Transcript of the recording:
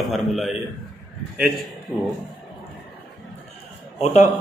Formula है ये H2O। होता।